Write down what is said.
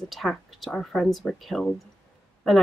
Attacked, our friends were killed, and